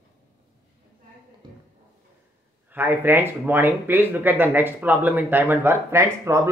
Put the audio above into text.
Hi friends, good morning. Please look at the next problem in time and work. Friends, problem